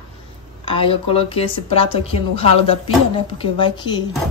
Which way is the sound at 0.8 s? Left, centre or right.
Centre.